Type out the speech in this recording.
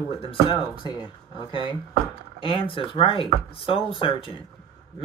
With themselves here, okay? Answers, right. Soul searching.